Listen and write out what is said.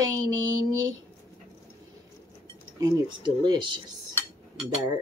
In ye. And it's delicious. There.